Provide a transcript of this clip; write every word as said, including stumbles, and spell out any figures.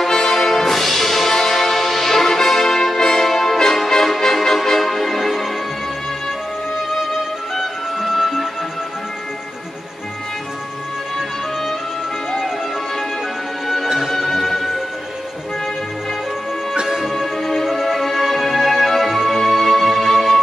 (no speech)